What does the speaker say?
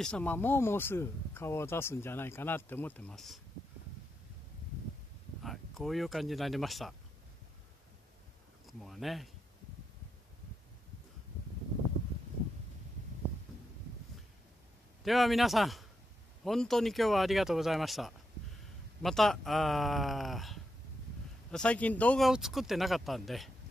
様ももうすぐ顔を出すんじゃないかなって思ってます。はい、こういう感じになりました。雲はね。では皆さん、本当に今日はありがとうございました。また、最近動画を作ってなかったんで、